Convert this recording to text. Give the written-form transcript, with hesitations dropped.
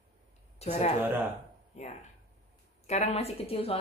Bisa juara. Ya. Sekarang masih kecil soalnya.